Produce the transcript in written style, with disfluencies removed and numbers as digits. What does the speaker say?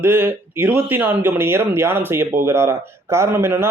24 மணி நேரம் தியானம் செய்ய போகிறாரா. காரணம் என்னன்னா,